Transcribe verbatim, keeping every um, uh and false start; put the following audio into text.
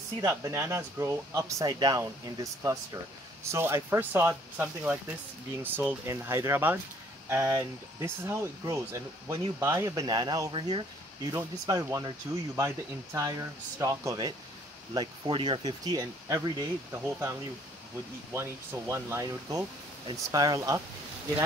See that bananas grow upside down in this cluster. So I first saw something like this being sold in Hyderabad, and this is how it grows. And when you buy a banana over here, you don't just buy one or two, you buy the entire stock of it, like forty or fifty, and every day the whole family would eat one each, so one line would go and spiral up. It